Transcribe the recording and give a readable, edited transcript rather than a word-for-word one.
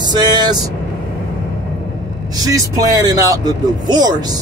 Says she's planning out the divorce.